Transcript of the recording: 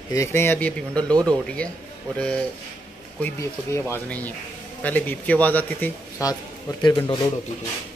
ये देख रहे हैं अभी अभी विंडो लोड हो रही है और कोई बीप की आवाज़ नहीं है। पहले बीप की आवाज़ आती थी साथ और फिर विंडो लोड होती थी।